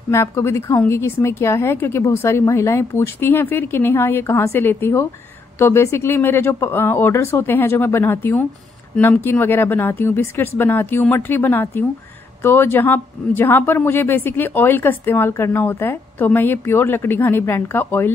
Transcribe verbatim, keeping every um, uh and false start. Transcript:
मैं आपको भी दिखाऊंगी कि इसमें क्या है, क्योंकि बहुत सारी महिलाएं पूछती हैं फिर कि नेहा ये कहाँ से लेती हो। तो बेसिकली मेरे जो ऑर्डर्स होते हैं, जो मैं बनाती हूँ, नमकीन वगैरह बनाती हूँ, बिस्किट्स बनाती हूँ, मठरी बनाती हूँ, तो जहाँ जहाँ पर मुझे बेसिकली ऑयल का इस्तेमाल करना होता है तो मैं ये प्योर लकड़ी घानी ब्रांड का ऑयल।